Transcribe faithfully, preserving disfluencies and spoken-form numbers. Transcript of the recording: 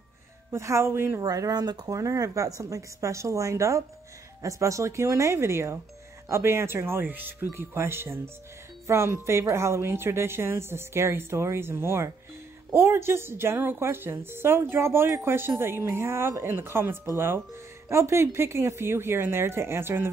With Halloween right around the corner, I've got something special lined up, a special Q and A video. I'll be answering all your spooky questions, from favorite Halloween traditions to scary stories and more, or just general questions. So drop all your questions that you may have in the comments below. I'll be picking a few here and there to answer in the